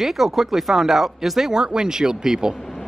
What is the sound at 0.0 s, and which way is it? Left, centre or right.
Speech, centre.